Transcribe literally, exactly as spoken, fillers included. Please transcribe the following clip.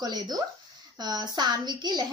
లేదు. సాన్వికి.